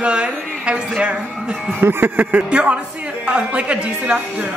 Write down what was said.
Good. I was there. You're honestly like a decent actor.